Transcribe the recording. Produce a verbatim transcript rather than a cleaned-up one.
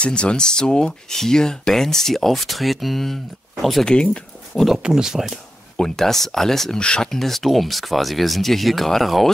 Sind sonst so hier Bands, die auftreten? Aus der Gegend und auch bundesweit. Und das alles im Schatten des Doms quasi. Wir sind ja hier ja. gerade raus.